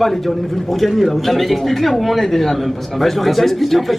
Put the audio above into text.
Les gars, on est venu pour gagner là, ok? Non mais explique-leur où on est déjà même parce qu'en Bah, je leur ai déjà expliqué en fait.